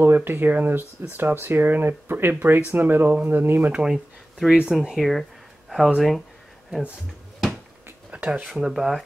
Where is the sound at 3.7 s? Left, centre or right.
Centre.